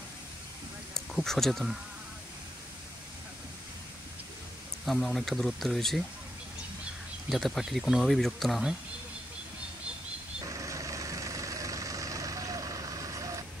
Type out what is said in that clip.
খুব সচেতন। আমরা অনেকটা দূরত্বে রয়েছি যাতে পাখিটি কোনোভাবেই বিরক্ত না হয়।